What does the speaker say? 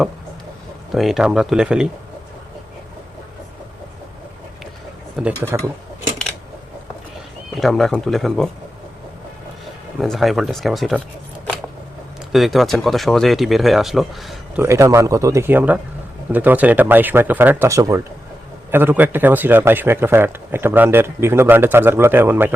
তো এটা আমরা তুলে ফেলি, দেখতে থাকুন। এটা আমরা এখন তুলে ফেলবো, high voltage capacitor. তো দেখতে পাচ্ছেন কত সহজে এটি বের হয়ে আসলো। তো এটার মান কত দেখি আমরা। দেখতে পাচ্ছেন এটা 22 মাইক্রোফ্যারাড 400 ভোল্ট। এতটুকু একটা ক্যাপাসিটার 22 মাইক্রোফ্যারাড, একটা ব্র্যান্ডের, বিভিন্ন ব্র্যান্ডের চার্জারগুলোতে এমন।